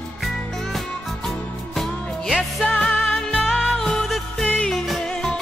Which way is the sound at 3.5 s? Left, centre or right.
Centre.